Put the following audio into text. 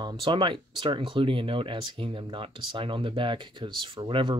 So I might start including a note asking them not to sign on the back, because for whatever